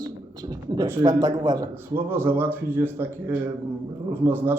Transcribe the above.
Czy jak pan tak uważa? Słowo załatwić jest takie różnoznaczne.